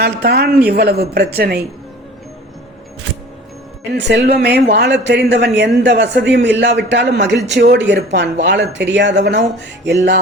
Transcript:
தான் இவ்வளவு பிரச்சனை. என் செல்வமே, வாழத் தெரிந்தவன் எந்த வசதியும் இல்லாவிட்டாலும் மகிழ்ச்சியோடு இருப்பான். வாழத் தெரியாதவனோ எல்லா